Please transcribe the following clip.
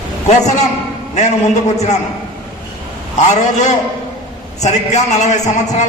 కోసం నేను ముందుకు వచ్చినాను. ఆ రోజు సరిగ్గా 40 సంవత్సరాల.